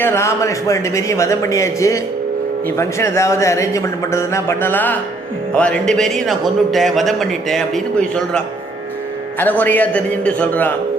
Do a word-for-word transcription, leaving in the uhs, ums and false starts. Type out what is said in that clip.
ராமலட்சுமணன் ரெண்டு பேரையும் வதம் பண்ணியாச்சு, நீ ஃபங்க்ஷன் ஏதாவது அரேஞ்ச்மெண்ட் பண்ணுறதுன்னா பண்ணலாம், அவள் ரெண்டு பேரையும் நான் கொன்னுட்டேன், வதம் பண்ணிட்டேன் அப்படின்னு போய் சொல்கிறான். அரைக்குறையாக தெரிஞ்சுட்டு சொல்கிறான்.